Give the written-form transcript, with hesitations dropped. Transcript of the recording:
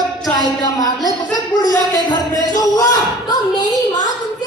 चाय क्या मांग ले तो उसे बुढ़िया के घर भेजूंगा। तो मेरी माँ तुमसे।